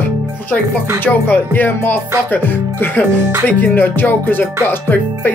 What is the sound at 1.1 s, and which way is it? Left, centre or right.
Music, left.